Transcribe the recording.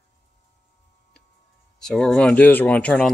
So what we're going to do is we're going to turn on